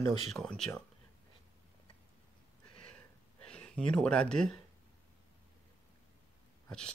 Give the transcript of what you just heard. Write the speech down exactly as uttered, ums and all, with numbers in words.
Know she's gonna jump. You know what I did? I just